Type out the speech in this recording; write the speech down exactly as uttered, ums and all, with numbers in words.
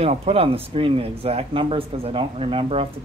And I'll put on the screen the exact numbers because I don't remember off the